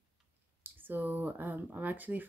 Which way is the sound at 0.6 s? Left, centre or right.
Right.